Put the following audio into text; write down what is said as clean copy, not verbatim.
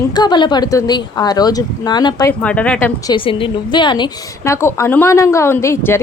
ఇంకా బలపడుతుంది. ఆ రోజు నాన్నపై మర్డర్ అటెంప్ట్ చేసింది నువ్వే అని నాకు అనుమానంగా ఉంది.